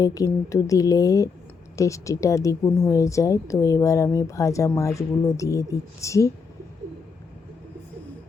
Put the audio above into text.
কিন্তু দিলে টেস্টিটা দ্বিগুণ হয়ে যায়। তো এবার আমি ভাজা মাছগুলো দিয়ে দিচ্ছি।